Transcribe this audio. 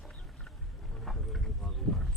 Bundan hiç haberim yok abi ya.